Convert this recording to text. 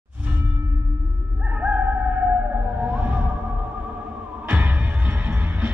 (no speech)